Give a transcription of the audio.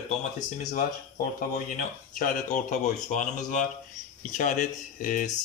Domatesimiz var. Orta boy, yine 2 adet orta boy soğanımız var. 2 adet.